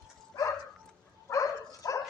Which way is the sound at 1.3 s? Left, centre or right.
Left.